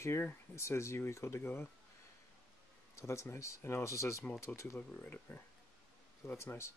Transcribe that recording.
Here it says U equal to Goa, so that's nice. And it also says Moto Tulabru right up here, so that's nice.